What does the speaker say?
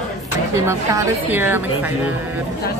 Cream of crab is here. I'm excited.